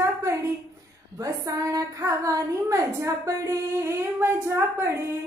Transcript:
પડે, વસાણા ખાવાની મજા પડે, મજા પડે.